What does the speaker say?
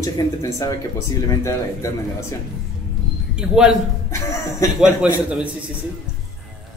Mucha gente pensaba que posiblemente era la eterna grabación. Igual puede ser también, sí.